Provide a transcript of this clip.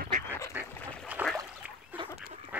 (no speech)